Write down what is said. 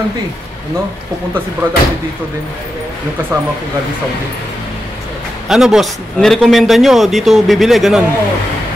Andy, ano? Pupunta si Brad Andy dito din. Yung kasama ko galing Saudi. Ano boss, nirekomenda nyo dito bibili, ganun? Oo.